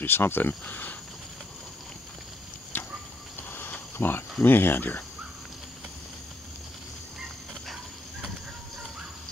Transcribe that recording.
Something. Come on, give me a hand here.